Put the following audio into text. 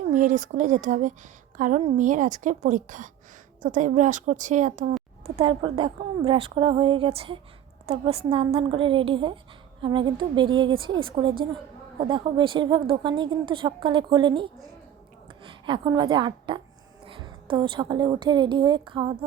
মেয়ের স্কুলে যেতে হবে, কারণ মেয়ের আজকে পরীক্ষা। তো তাই ব্রাশ করছি এত। তো তারপর দেখো ব্রাশ করা হয়ে গেছে। তারপর স্নান ধান করে রেডি হয়ে আমরা কিন্তু বেরিয়ে গেছি স্কুলের জন্য। তো দেখো বেশিরভাগ দোকানই কিন্তু সকালে খোলেনি, এখন বাজে 8টা। তো সকালে উঠে রেডি হয়ে খাওয়া দাওয়া।